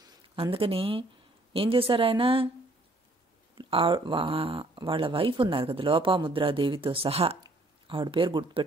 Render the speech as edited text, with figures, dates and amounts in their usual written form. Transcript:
అందుకని ఏం చేశారు ఆయన, వాళ్ళ వైఫ్ ఉన్నారు కదా లోపాముద్రాదేవితో సహా, ఆవిడ పేరు గుర్తుపెట్టు.